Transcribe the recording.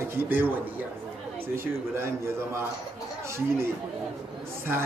Baki ɗaya waliya. Sai Shehu Ibrahim ya zama shine.